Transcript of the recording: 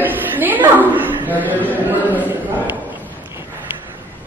נינו!